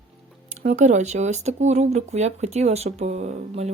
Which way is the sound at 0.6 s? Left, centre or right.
Right.